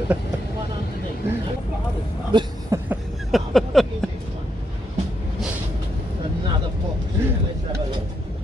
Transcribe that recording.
One underneath. I've got other stuff. What is this one? Another box here. Let's have a look.